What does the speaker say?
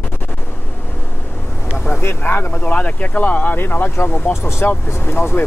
Não dá pra ver nada, mas do lado aqui é aquela arena lá que joga o Boston Celtics, que nós levamos.